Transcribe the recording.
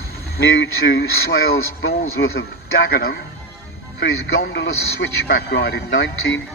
New to Swales Bolesworth of Dagenham for his gondola switchback ride in 19.